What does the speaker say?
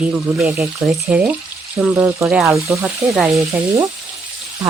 ডিমগুলি এক এক করে ছেড়ে সুন্দর করে আলতো হাতে নাড়িয়ে চাড়িয়ে।